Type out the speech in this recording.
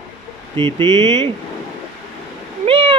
Titi. Meow.